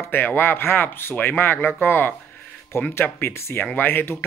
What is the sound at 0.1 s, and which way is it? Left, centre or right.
Speech, left.